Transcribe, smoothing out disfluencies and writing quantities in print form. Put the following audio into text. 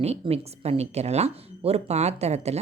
Mix பண்ணிக்கிறலாம். ஒரு பாத்திரத்தில்.